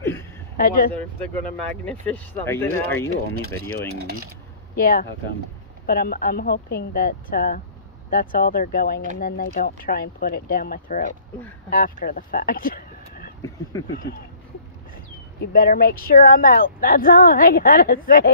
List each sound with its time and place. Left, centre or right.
0.6 s speech: left
1.9 s speech: centre
4.0 s speech: right
4.7 s speech: left
15.4 s speech: left